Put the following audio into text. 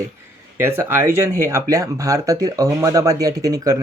याचं आयोजन हे आपल्या भारतातील अहमदाबाद या ठिकाणी करण्यात.